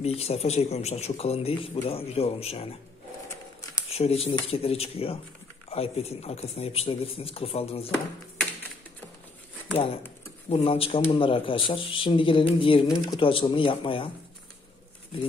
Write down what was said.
Bir iki sayfa şey koymuşlar. Çok kalın değil. Bu da güzel olmuş yani. Şöyle içinde etiketleri çıkıyor. iPad'in arkasına yapıştırabilirsiniz kılıf aldığınız zaman. Yani bundan çıkan bunlar arkadaşlar. Şimdi gelelim diğerinin kutu açılımını yapmaya.